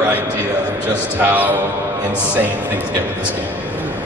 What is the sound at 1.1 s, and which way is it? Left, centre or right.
Speech, right.